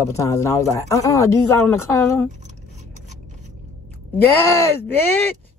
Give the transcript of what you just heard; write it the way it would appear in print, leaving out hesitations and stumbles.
Couple times, and I was like, do you got on the condom? Yes, bitch.